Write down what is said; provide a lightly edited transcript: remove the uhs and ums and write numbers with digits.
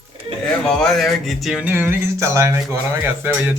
এ বাবা, চিমনি মিমনি কিছু চালায় নাই, গরমে গেছে হয়ে।